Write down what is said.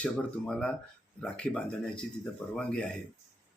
वर्षभर तुम्हाला राखी बांधण्याची तिथं परवानगी आहे.